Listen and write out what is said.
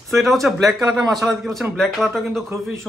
So এটা হচ্ছে black কালারটা, মাশাআল্লাহ দেখতে পাচ্ছেন ব্ল্যাক কালারটা কিন্তু খুবই।